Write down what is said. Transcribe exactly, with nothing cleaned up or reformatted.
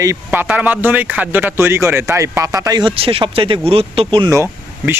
এই পাতার মাধ্যমেই খাদ্যটা তৈরি করে, তাই পাতাটাই হচ্ছে সবচাইতে গুরুত্বপূর্ণ বিষয়।